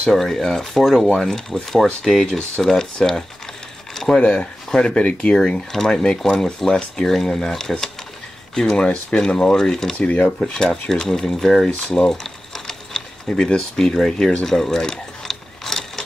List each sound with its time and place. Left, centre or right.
0.1 s speech: centre
3.9 s a sound: centre
4.2 s speech: centre
9.9 s speech: left
10.4 s speech: centre
11.7 s speech: centre
12.1 s a sound: centre
13.3 s speech: centre
14.4 s a sound: centre